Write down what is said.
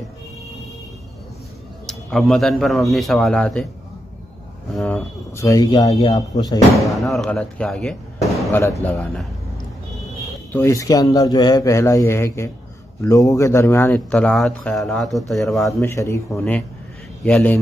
अब मतन पर मबनी सवालात है, सही के आगे आपको सही लगाना और गलत के आगे गलत लगाना है। तो इसके अंदर जो है पहला ये है कि लोगों के दरमियान इत्तलाआत, ख़यालात और तजर्बात में शरीक होने या लेन।